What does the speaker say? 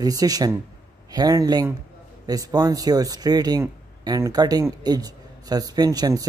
Precision handling, responsive steering and cutting-edge suspension.